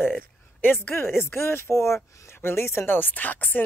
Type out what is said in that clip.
It's good. It's good for releasing those toxins.